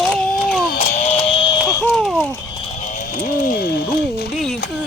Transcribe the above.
โอ้โห ดูนี่คือ